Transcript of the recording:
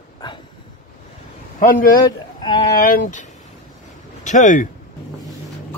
102.